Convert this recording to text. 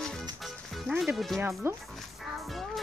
Nerede bu Diablo?